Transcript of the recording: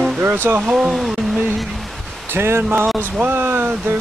There's a hole in me, 10 miles wide.